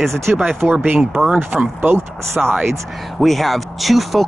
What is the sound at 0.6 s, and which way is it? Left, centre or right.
Speech, right.